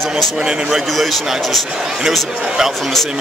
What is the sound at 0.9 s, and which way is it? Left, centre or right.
Speech, centre.